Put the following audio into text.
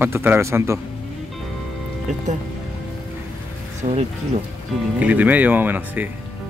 ¿Cuánto estará pesando? Esta sobre el kilo, kilo y medio. Kilito y medio más o menos, sí.